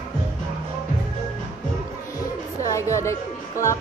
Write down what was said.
So I got the club.